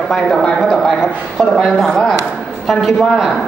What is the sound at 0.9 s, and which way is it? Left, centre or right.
A man's voice, centre.